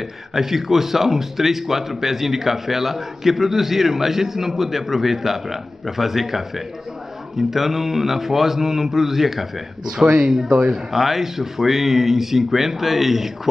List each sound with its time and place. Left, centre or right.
0.3 s speech: centre
7.5 s speech: centre
9.9 s speech: right
10.7 s speech: centre